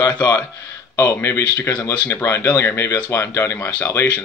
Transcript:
I thought, oh, maybe just because I'm listening to Brian Dellinger, maybe that's why I'm doubting my salvation.